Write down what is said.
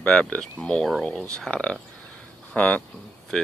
Baptist morals, how to hunt and fish.